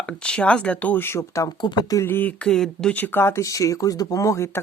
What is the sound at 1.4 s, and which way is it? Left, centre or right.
Speech, left.